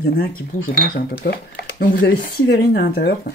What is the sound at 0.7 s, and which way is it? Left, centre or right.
Speech, left.